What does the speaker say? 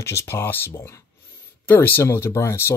Much as possible. Very similar to Brian.